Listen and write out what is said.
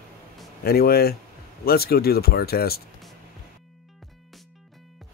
Anyway, let's go do the par test.